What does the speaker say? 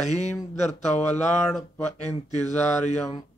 درته ولاړ په انتظار یم.